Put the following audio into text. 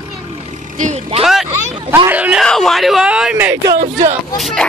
Dude, cut! I don't know. Why do I make those jokes?